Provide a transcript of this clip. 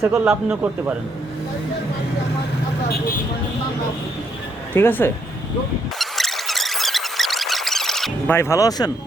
ইচ্ছে করলে আপনিও করতে পারেন, ঠিক আছে? ভাই ভালো আছেন?